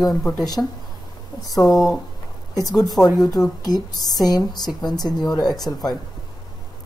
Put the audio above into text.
Importation. So it's good for you to keep same sequence in your Excel file.